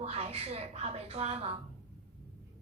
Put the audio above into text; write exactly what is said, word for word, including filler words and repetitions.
不还是怕被抓吗？